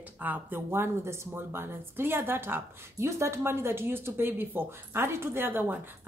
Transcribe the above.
Up, the one with the small balance, clear that up. Use that money that you used to pay before, add it to the other one.